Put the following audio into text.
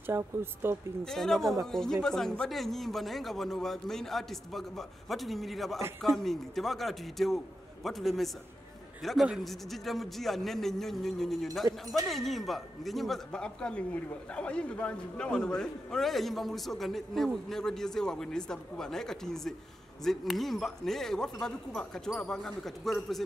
Kyakustoppingisa Era nogamba enyimba zange mbadde enyimba, naye nga bano ba main artist batulimirira ba upcoming, tebagala tuyitewo, batulemesa. Era kati njijira mu giya nene nnyo nnyo nnyo nnyo. Mbadde enyimba nga enyimba ba upcoming muli abayimbi bangi nawano ono naye yayimba mu Lusoga ne radio zewaabwe ne zitabikuba, naye kati nze nyimba naye ewaffe babikuba. Kati olaba bangambe kati gwe represent.